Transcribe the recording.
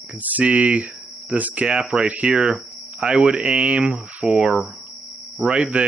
You can see this gap right here. I would aim for right there.